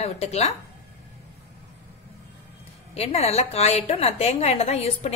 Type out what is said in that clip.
விட்டுக்கலாம். எண்ணெய் நல்லா காயட்டும். நான் தேங்காய் எண்ணெய் தான் யூஸ் பண்ணி.